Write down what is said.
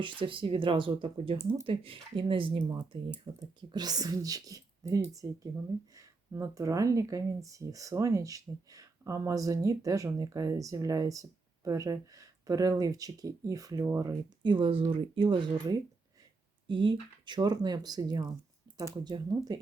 Хочеться всі відразу отак одягнути і не знімати їх. Отакі красунчики. Дивіться, які вони натуральні камінці, сонячні. Амазоніт теж он, яка з'являється переливчики і флюорит, і лазурит, і чорний обсидіан. Так одягнути.